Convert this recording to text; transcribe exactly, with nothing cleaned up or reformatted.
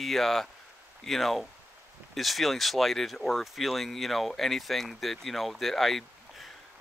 uh, you know, is feeling slighted or feeling, you know, anything that, you know, that I.